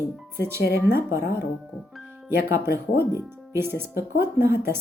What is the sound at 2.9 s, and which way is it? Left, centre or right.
Speech, right.